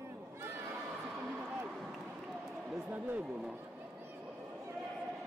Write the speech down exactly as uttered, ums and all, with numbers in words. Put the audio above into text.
Bez nabiegu, no.